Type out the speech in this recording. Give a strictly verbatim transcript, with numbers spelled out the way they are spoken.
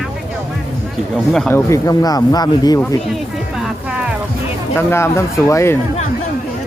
ขีงาม เอาพริกงามๆงามอีดีบ่พริก ยี่สิบบาทค่ะ ทั้งงามทั้งสวย งามทั้ง